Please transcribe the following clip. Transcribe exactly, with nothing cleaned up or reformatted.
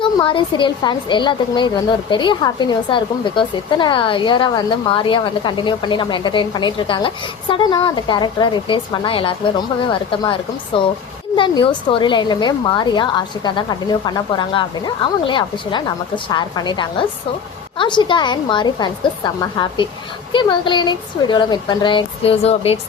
மாரி serial fans எல்லாத்துக்குமே இது வந்து ஒரு பெரிய ஹாப்பி நியூஸாக இருக்கும். Because இத்தனை இயராக வந்து மாரியா வந்து கண்டினியூ பண்ணி நம்ம என்டர்டெயின் பண்ணிட்டு இருக்காங்க. சடனாக அந்த கேரக்டரை ரிப்ளேஸ் பண்ணால் எல்லாருக்குமே ரொம்பவே வருத்தமாக இருக்கும். ஸோ இந்த நியூ ஸ்டோரி லைன்லுமே மாரியா ஆஷிகா தான் கண்டினியூ பண்ண போகிறாங்க அப்படின்னு அவங்களே அஃபிஷியலாக நமக்கு ஷேர் பண்ணிட்டாங்க. ஸோ ஆஷிகா அண்ட் மாரி ஃபேன்ஸ்க்கு செம்ம ஹாப்பி. ஓகே மக்களே, நெக்ஸ்ட் வீடியோவில் மீட் பண்ணுறேன். Exclusive updates.